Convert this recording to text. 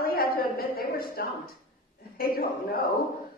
Had to admit they were stumped. They don't know.